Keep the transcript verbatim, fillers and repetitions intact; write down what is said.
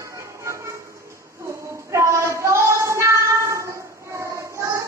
Shubhra Jyotsna.